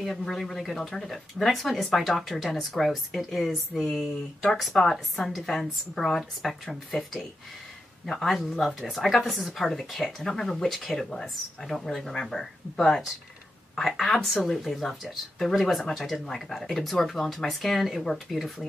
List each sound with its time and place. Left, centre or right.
0.0 s speech: centre